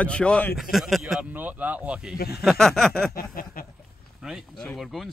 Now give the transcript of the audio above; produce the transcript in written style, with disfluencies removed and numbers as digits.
Shot. You are not that lucky. Right, so we're going.